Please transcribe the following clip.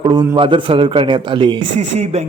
कडून वादळ सादर करण्यात आले. CC bank.